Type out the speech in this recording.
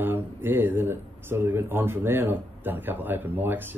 Yeah, then it sort of went on from there, and I've done a couple of open mics.